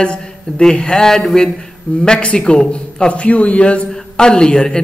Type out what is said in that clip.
They had with Mexico a few years earlier.